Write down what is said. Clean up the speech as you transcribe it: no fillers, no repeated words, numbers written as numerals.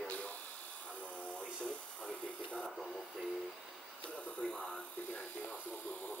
上を一緒に上げていけたらと思って、それがちょっと今できないっていうのはすごくもど。